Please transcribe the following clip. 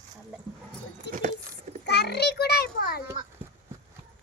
Curry కూడా అయిపోవాలి.